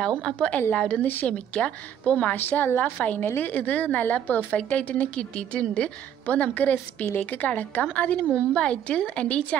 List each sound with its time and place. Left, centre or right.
0.2 s a woman's voice: centre